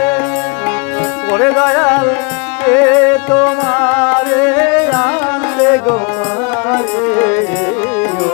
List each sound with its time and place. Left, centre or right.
1.3 s music: left
7.2 s music: left